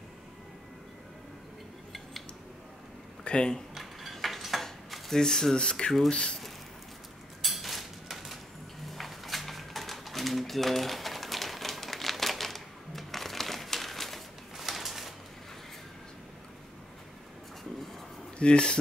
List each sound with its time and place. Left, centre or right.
3.3 s speech: centre
3.7 s dishes: centre
6.0 s speech: centre
7.4 s a sound: centre
18.4 s speech: centre